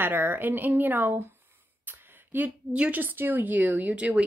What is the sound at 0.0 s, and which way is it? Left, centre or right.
Speech, right.